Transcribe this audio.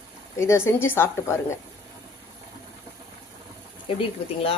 இதை செஞ்சு சாப்பிட்டு பாருங்கள். எப்படி இருக்குது பார்த்தீங்களா?